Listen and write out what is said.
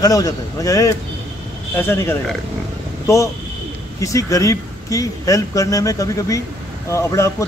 खड़े हो जाते हैं, मैंने कहा ऐसा नहीं करेगा। तो किसी गरीब की हेल्प करने में कभी कभी अपने आप को।